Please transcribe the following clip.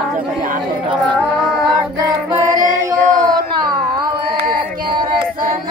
पर यो नाव।